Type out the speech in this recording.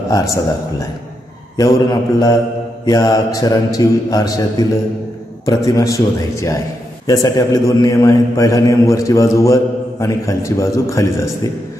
आरसा दाखवला आहे. यावरून आपल्याला या अक्षरांची आरशातील प्रतिमा शोधायची आहे. यासाठी आपले दोन नियम आहेत. पहिला नियम, वरची बाजू वर आणि खालची बाजू खालीच असते.